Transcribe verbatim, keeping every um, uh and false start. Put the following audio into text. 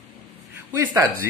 O estadista